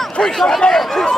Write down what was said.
Crease right there.